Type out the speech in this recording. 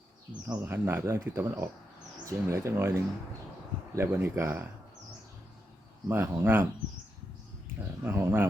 เฮาก็หันหน้าไปทางทิศตะวันออกเฉียงเหนือจักหน่อยหนึ่ง แล้วบัดนี้ก็ มาห้องน้ำ มาห้องน้ำ